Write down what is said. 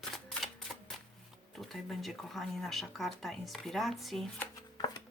Tutaj będzie, kochani, nasza karta inspiracji.